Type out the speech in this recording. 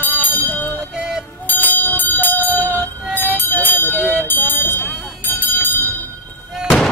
Cuando del mundo tenga que partir.